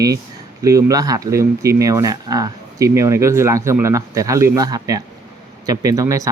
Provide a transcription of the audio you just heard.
ลืมรหัสลืม Gmail เนี่ย Gmail เนี่ยก็คือล้างเครื่องมาแล้วเนาะแต่ถ้าลืมรหัสเนี่ย จำเป็นต้องได้